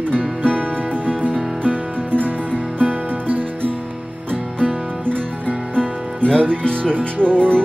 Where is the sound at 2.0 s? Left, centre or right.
Right.